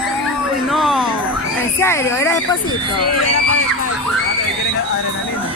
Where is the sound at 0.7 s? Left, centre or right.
Centre.